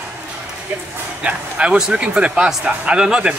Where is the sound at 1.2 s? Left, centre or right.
Centre.